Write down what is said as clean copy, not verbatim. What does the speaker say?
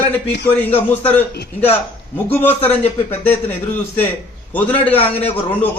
పీక్కొని ఇంకా మూస్తారు, ఇంకా ముగ్గు పోస్తారని చెప్పి పెద్ద ఎత్తున ఎదురు చూస్తే పొద్దునట్టు కాగానే ఒక